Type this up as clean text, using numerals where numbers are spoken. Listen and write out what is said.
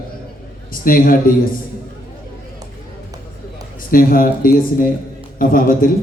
Sneha DS. Sneha DSനെ അഭാവത്തിൽ.